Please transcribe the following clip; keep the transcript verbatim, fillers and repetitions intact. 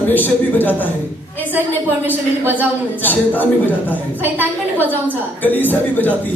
परमेश्वर भी बजाता है। यसरी नै परमेश्वरले पनि बजाउनुहुन्छ। शैतान भी बजाता है। शैतान पनि बजाउँछ। कलीसिया भी बजाती।